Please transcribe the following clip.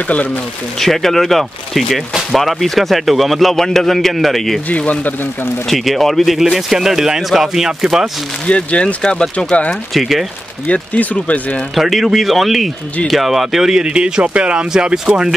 Colour में होते हैं। 6 कलर का, ठीक है। 12 पीस का सेट होगा, मतलब 1 डजन के अंदर है ये। जी, 1 दर्जन के अंदर। ठीक है, और भी देख लेते हैं, इसके अंदर डिजाइन काफी हैं आपके पास। ये जेंट्स का, बच्चों का है। ठीक है। ये 30 रुपए से है। 30 rupees only. जी। क्या बात है। और ये रिटेल शॉप पे आराम से आप इसको 100